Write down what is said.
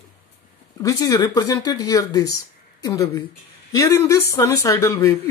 which is represented here this in the way. Here in this sinusoidal wave,